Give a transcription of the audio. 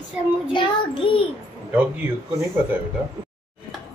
मुझे doggy. Doggy उसको नहीं पता है बेटा।